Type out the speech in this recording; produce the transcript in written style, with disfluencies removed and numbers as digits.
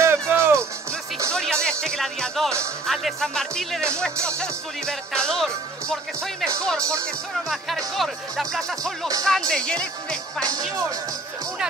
¡Tiempo! No es historia de este gladiador. Al de San Martín le demuestro ser su libertador. Porque soy mejor, porque sueno más hardcore. La plaza son los Andes y él es un español. Una